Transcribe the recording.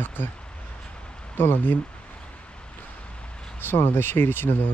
Dakika dolanayım. Sonra da şehir içine doğru.